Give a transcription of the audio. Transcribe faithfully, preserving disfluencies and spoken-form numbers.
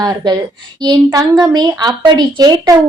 என் தங்கமே, அப்படி கேட்ட.